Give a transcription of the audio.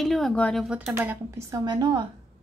Agora eu vou trabalhar com pincel menor.